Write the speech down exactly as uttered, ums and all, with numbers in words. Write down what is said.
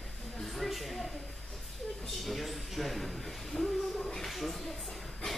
Понимаешь? Случайно. Даже случайно никак не. Хорошо?